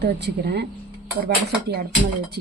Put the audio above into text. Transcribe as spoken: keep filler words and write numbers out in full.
வச்சுக்கிறேன். ஒரு வடை சட்டி அடுப்பு மேலே வச்சு.